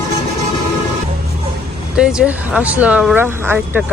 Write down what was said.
তো এই যে আসলাম আমরা আরেকটা।